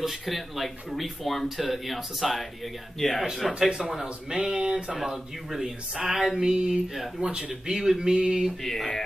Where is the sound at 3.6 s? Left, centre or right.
Right.